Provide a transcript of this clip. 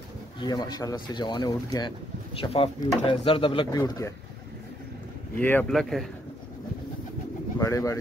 ये माशाल्लाह से जवाने उठ गए हैं, शफाफ भी उठा है, जर्द अबलक भी उठ गया है। ये अबलक है, बड़े बड़े।